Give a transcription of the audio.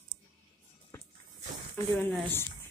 I'm doing this.